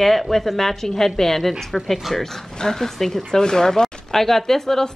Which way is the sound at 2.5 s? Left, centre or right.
Centre.